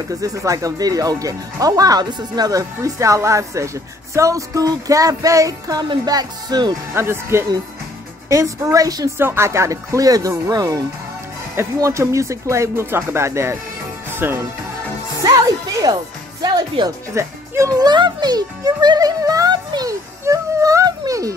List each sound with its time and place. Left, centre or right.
0.1 s speech: right
6.9 s speech: right
9.2 s speech: right
15.2 s speech: right
16.4 s speech: right
17.1 s speech: right
17.7 s speech: right
19.9 s music: right